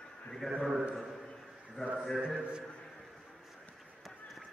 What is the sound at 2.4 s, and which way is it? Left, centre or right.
Speech, right.